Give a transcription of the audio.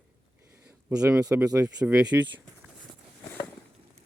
Możemy sobie coś przywiesić.